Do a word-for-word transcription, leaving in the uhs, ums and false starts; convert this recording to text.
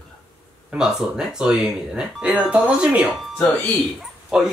まあそうね。そういう意味でね。えー、楽しみよ。そう、いい。あ、いい。